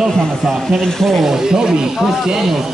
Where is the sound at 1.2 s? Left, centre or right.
Centre.